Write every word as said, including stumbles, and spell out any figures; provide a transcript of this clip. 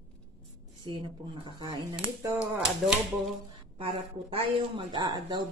Sino pong nakakain na nito? Adobo. Para po tayong mag-aadobo.